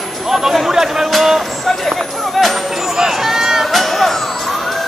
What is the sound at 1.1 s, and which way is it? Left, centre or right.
Music, centre.